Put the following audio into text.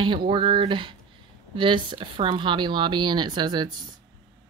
I ordered this from Hobby Lobby, and it says it's